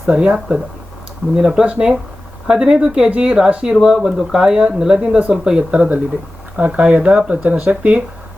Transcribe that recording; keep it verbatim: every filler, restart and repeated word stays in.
ಸರಿಯಾಗ್ತದೆ. ಮುಂದಿನ ಪ್ರಶ್ನೆ, ಹದಿನೈದು ಕೆ ಜಿ ರಾಶಿ ಇರುವ ಒಂದು ಕಾಯ ನೆಲದಿಂದ ಸ್ವಲ್ಪ ಎತ್ತರದಲ್ಲಿದೆ. ಆ ಕಾಯದ ಪ್ರಚನ ಶಕ್ತಿ.